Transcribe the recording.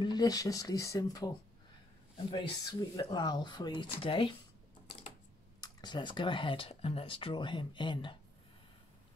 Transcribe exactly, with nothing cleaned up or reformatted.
Deliciously simple and very sweet little owl for you today. So let's go ahead and let's draw him in.